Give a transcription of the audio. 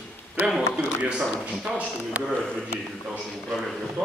Прямо в открытую я сам читал, что выбирают людей для того, чтобы управлять виртуальным.